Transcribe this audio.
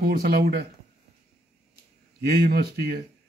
Course allowed है, ये university है।